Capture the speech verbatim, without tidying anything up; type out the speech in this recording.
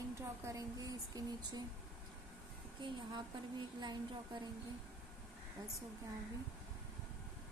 Draw करेंगे इसके नीचे। ओके, यहाँ पर भी एक लाइन ड्रॉ करेंगे। बस हो गया अभी।